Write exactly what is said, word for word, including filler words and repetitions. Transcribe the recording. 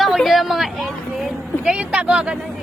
Ako dyan ang mga engine. Diyan yung tawagan ng.